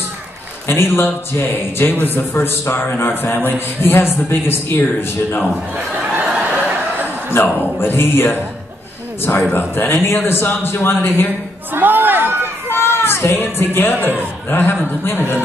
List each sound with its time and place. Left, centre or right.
0.7 s a man's voice: left
6.1 s a sound: right
7.8 s a man's voice: left
9.5 s a man's voice: left
11.7 s chatter: right
12.6 s a man's voice: left